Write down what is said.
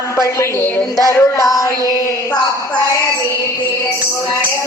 பள்ளி எழுந்தருளாயே. பப்பர வீட்டில்.